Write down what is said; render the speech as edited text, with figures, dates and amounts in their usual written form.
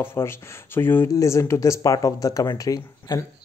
Offers. So you listen to this part of the commentary. And